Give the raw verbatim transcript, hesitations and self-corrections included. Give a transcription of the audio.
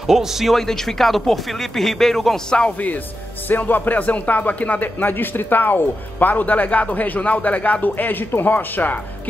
O senhor identificado por Felipe Ribeiro Gonçalves, sendo apresentado aqui na, na Distrital para o delegado regional, delegado Egiton Rocha, que